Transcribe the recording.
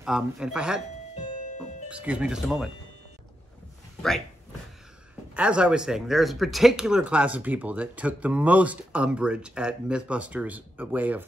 And if I had, oh, excuse me just a moment. Right. As I was saying, there's a particular class of people that took the most umbrage at MythBusters' way of